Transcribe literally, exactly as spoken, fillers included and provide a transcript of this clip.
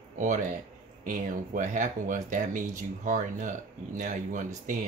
All that. And what happened was that made you harden up. Now you understand.